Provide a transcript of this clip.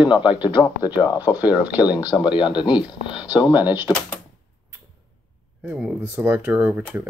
Did not like to drop the jar for fear of killing somebody underneath, so managed to... Okay, we'll move the selector over to